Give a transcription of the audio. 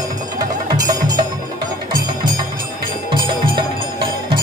(no speech)